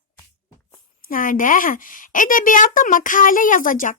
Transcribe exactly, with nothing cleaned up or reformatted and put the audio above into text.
Nerede? Heh. Edebiyatta makale yazacak.